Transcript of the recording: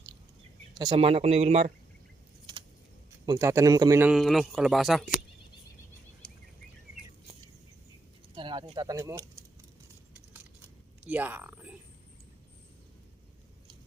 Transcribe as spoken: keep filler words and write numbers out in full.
Sasamahan ako ni Wilmar. Magtatanim kami ng ano, kalabasa. Yan ang ating tatanim mo. Yan.